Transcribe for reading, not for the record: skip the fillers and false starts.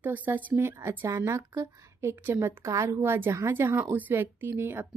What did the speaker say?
तो सच में अचानक एक चमत्कार हुआ। जहाँ जहाँ उस व्यक्ति ने।